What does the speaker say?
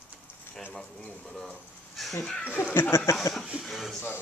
Came out the womb, but.